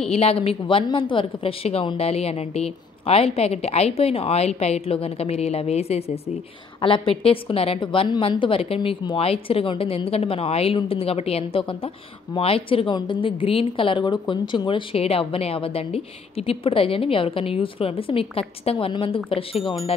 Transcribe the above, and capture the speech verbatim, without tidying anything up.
ఇలాగ మీకు one month వరకు ఫ్రెష్గా ఉండాలి అని అంటే ఆయిల్ ప్యాకెట్ అయిపోయిన ఆయిల్ ప్యాకెట్లో కనుక మీరు ఇలా వేసేసేసి అలా పెట్టేసుకున్నారంటే వన్ మంత్ వరకు మీకు మాయిశ్చర్గా ఉంటుంది. ఎందుకంటే మన ఆయిల్ ఉంటుంది కాబట్టి ఎంతో కొంత మాయిశ్చర్గా ఉంటుంది. గ్రీన్ కలర్ కూడా కొంచెం కూడా షేడ్ అవ్వనే అవ్వదండి. ఇటు ఇప్పుడు ట్రై చేయండి, ఎవరికైనా యూస్ఫుల్ అనిపిస్తే మీకు ఖచ్చితంగా వన్ మంత్ ఫ్రెష్గా ఉండాలి.